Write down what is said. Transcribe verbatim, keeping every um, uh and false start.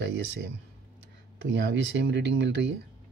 चाहिए सेम। तो यहाँ भी सेम रीडिंग मिल रही है।